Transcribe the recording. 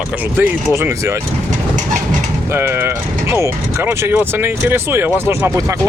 Кажу, де її должен взяти? Ну, короче, його це не інтересує, у вас должна бути накладна.